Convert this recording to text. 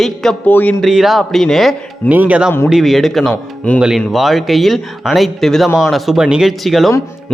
ஜெயிக்க போகின்றீரா அப்படின்னு நீங்க தான் முடிவு எடுக்கணும். உங்களின் வாழ்க்கையில் அனைத்து விதமான சுப நிகழ்ச்சிகளும்.